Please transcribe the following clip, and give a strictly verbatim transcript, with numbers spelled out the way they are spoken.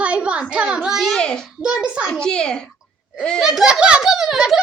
Hayvan. Tamam. Bir, Dur bir saniye. iki, üç.